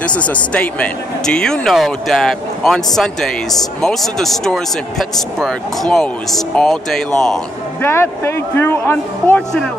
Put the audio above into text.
This is a statement. Do you know that on Sundays, most of the stores in Pittsburgh close all day long? That they do, unfortunately.